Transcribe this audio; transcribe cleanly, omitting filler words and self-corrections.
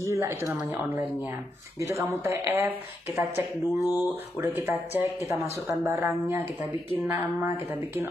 Gila itu namanya online-nya. Gitu kamu TF, kita cek dulu, udah kita cek, kita masukkan barangnya, kita bikin nama, kita bikin.